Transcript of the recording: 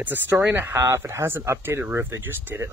It's a story and a half. It has an updated roof. They just did it.